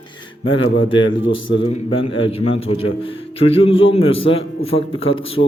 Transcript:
Merhaba değerli dostlarım, ben Ercüment Hoca. Çocuğunuz olmuyorsa ufak bir katkısı